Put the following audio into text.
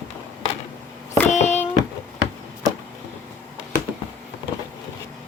Sing.